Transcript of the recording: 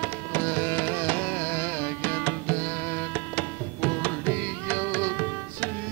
(no speech)